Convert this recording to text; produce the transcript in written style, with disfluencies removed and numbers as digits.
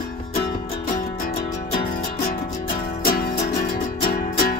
(no speech)